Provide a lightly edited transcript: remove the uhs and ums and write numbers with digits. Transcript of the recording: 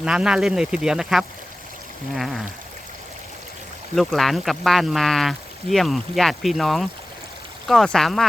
น้ำน่าเล่นเลยทีเดียวนะครับ ลูกหลานกลับบ้านมาเยี่ยมญาติพี่น้อง ก็สามารถ